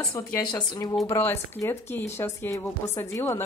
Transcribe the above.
Вот я сейчас у него убралась в клетке, и сейчас я его посадила на